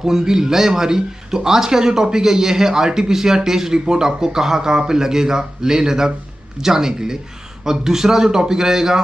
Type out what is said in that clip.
अपन भी लय भारी। तो आज का जो टॉपिक है ये है RT-PCR test report आपको कहाँ कहाँ पे लगेगा लेह लद्दाख जाने के लिए। और दूसरा जो टॉपिक रहेगा।